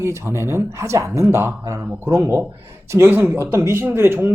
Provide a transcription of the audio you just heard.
전에는 하지 않는다라는 뭐 그런 거. 지금 여기서는 어떤 미신들의